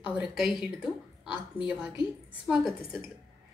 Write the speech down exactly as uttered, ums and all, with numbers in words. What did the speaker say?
ಅವರ ಕೈ ಹಿಡಿದು ಆತ್ಮೀಯವಾಗಿ ಸ್ವಾಗತಿಸಿದ್ಲು.